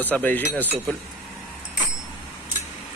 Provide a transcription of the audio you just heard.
صابه يجينا souple.